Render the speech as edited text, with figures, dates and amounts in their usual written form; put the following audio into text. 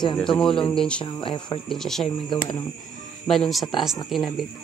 Tumulong din siya, effort din siya. Siya yung may gawa ng balon sa taas na kinabit.